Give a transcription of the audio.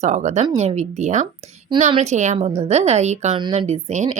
സ്വാഗതം. ഞാൻ വിദ്യ. ഇന്ന് നമ്മൾ ചെയ്യാൻ പോകുന്നത് ഈ കാണുന്ന ഡിസൈൻ.